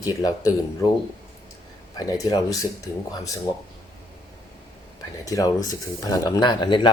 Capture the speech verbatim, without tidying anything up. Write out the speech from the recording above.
จิตเราตื่นรู้ ภายในที่เรารู้สึกถึงความสงบ ภายในที่เรารู้สึกถึงพลังอำนาจอันเลิศล้ำ